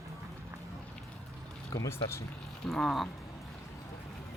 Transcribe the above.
Tylko my starsi. No.